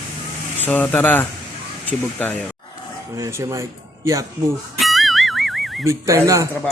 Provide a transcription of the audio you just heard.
So tara, chibog tayo. Ayan si Mike. Yatbo. Big time na.